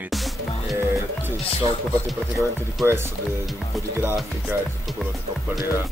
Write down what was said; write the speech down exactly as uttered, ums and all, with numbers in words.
E sì, ci siamo occupati praticamente di questo, di, di un po' di grafica e tutto quello che comparirà.